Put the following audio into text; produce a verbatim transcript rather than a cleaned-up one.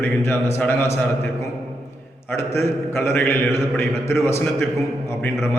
அந்த சடங்காசாரத்திற்கும் அடுத்து கல்லறைகளில் எழுதப்படுகின்ற திருவசனத்திற்கும் அப்படின்ற மாதிரி.